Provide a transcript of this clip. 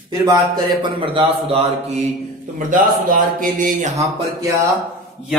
फिर बात करें अपन मृदा सुधार की, तो मृदा सुधार के लिए यहां पर क्या,